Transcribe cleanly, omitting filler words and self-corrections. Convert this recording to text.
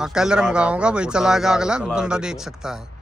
Colour मंगाऊंगा भाई, चलाएगा अगला बंदा देख सकता है।